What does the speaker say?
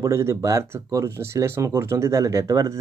ଏପଟେ ଯଦି birth selection କରୁଛନ୍ତି, ତାହେଲେ date of birth.